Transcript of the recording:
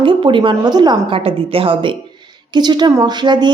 পরিমাণ মতো লঙ্কাটা দিতে হবে। কিছুটা মশলা দিয়ে।